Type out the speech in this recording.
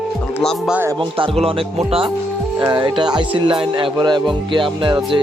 লম্বা এবং তারগুলো অনেক মোটা। এটা আইসির লাইন, এরপরে এবং কি আপনার যে।